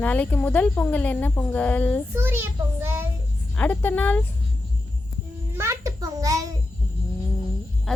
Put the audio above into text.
நாளைக்கு முதல் பொங்கல் என்ன பொங்கல்? சூரிய பொங்கல். அடுத்த நாள்? மாட்டு பொங்கல்.